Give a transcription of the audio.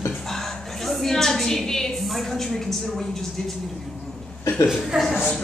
I don't mean to be. In my country, we consider what you just did to me to be rude.